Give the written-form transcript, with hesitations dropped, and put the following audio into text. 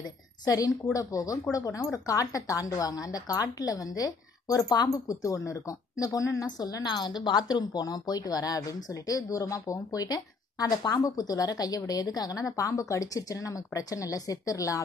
சரின்னு கூட போகும். கூட போனால் ஒரு காட்டை தாண்டுவாங்க. அந்த காட்டில் வந்து ஒரு பாம்பு புத்து ஒன்று இருக்கும். இந்த பொண்ணு என்ன சொல்ல, நான் வந்து பாத்ரூம் போனோம் போயிட்டு வரேன் அப்படின்னு சொல்லிட்டு தூரமாக போகும். போயிட்டு அந்த பாம்பு புத்துள்ளார கையை விட. எதுக்காகனா அந்த பாம்பு கடிச்சிருச்சுன்னா நமக்கு பிரச்சனை இல்லை, செத்துடலாம்.